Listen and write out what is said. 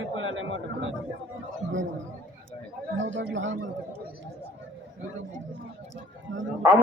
बरोबर. 9 तारखेला हा.